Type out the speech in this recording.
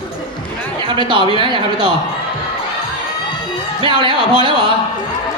มีไหมอยากทำอะไรต่อมีไหมอยากทำอะไรต่อ ไม่เอาแล้วเหรอพอแล้วเหรอ?